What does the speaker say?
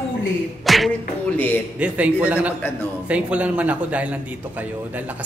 Ulit. Ulit-ulit. Hindi, thankful lang Hindi na mag-ano. Thankful lang naman ako dahil nandito kayo, dahil.